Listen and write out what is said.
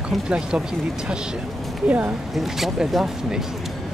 Kommt gleich, glaube ich, in die Tasche. Ja. Ich glaube, er darf nicht.